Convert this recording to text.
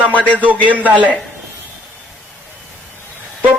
मध्ये जो गेम झालाय तो.